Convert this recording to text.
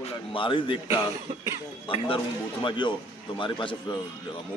મારી દેખતા અંદર હું બૂથમાં ગયો તો મારી પાસે.